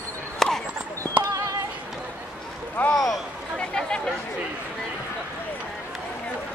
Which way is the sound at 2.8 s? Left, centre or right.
Left.